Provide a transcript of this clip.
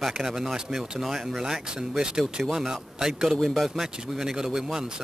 Back and have a nice meal tonight and relax, and we're still 2-1 up. They've got to win both matches. We've only got to win one. So.